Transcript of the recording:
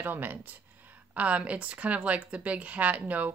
Entitlement. It's kind of like the big hat, no